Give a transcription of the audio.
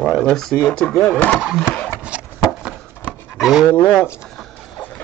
All right, let's see it together. Good luck.